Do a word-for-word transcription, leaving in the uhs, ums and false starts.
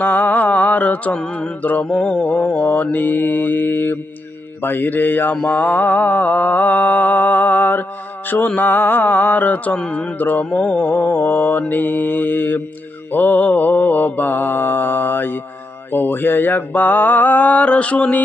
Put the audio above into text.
সোনার চন্দ্রমণি, বাইরে আমার সোনার চন্দ্রমণি। ও ভাই, ওহে একবার শুনি।